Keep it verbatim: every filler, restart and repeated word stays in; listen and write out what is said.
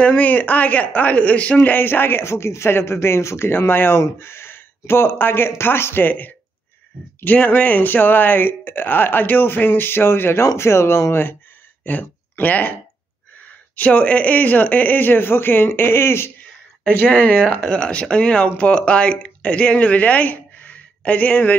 I mean, I get, I, some days I get fucking fed up of being fucking on my own, but I get past it. Do you know what I mean? So, like, I, I do things so I don't feel lonely. Yeah. Yeah. So it is a, it is a fucking, it is a journey, you know, but like, at the end of the day, at the end of the